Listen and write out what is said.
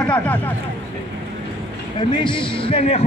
Εμείς δεν έχουμε.